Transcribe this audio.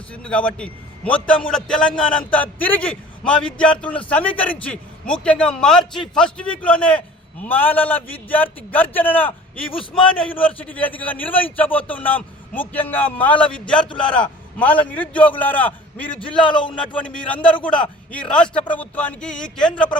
కాబట్టి మొత్తం కూడా తెలంగాణ అంతా తిరిగి మా విద్యార్థులను సమీకరించి ముఖ్యంగా మార్చి ఫస్ట్ వీక్లోనే మాలల విద్యార్థి గర్జన ఈ ఉస్మానియా యూనివర్సిటీ వేదికగా నిర్వహించబోతున్నాం. ముఖ్యంగా మాల విద్యార్థులారా, మాల నిరుద్యోగులారా, మీరు జిల్లాలో ఉన్నటువంటి మీరందరూ కూడా ఈ రాష్ట్ర ప్రభుత్వానికి, ఈ కేంద్ర